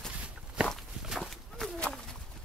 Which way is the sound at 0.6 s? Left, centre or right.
Centre.